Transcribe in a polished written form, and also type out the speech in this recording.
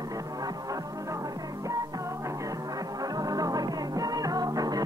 No, I can't get no. No, I can't get no.